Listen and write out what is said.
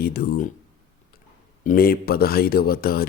5 మే 15వ తారీఖు.